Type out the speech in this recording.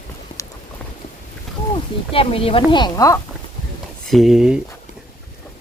โอ้สีแจ่มมีดีมันแห้งเนาะ สี